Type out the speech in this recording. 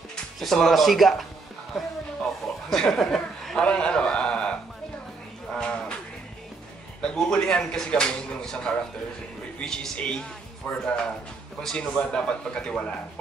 Sa mga siga. Opo. Parang ano, naghuhulihan kasi kami ng isang character, which is A, for the kung sino ba dapat pagkatiwalaan.